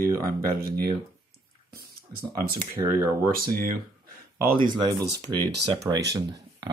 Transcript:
You, I'm better than you. It's not, I'm superior or worse than you. All these labels breed separation.